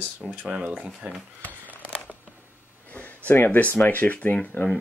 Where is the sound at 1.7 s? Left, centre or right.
Right.